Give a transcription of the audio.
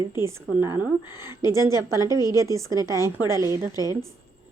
తీసుకున్నాను. నిజం చెప్పాలంటే వీడియో తీసుకునే టైం కూడా లేదు ఫ్రెండ్స్.